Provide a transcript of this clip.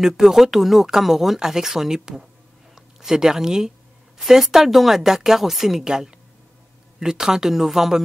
Ne peut retourner au Cameroun avec son époux. Ce dernier s'installe donc à Dakar au Sénégal. Le 30 novembre.